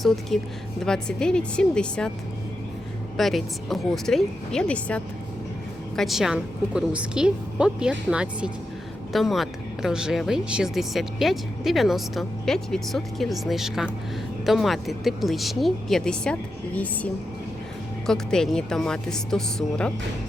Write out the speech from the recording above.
29,70. Перець гострий 50. Качан кукурузки по 15. Томат рожевий 65,90, 5% знижка. Томати тепличні 58. Коктейльні томати 140.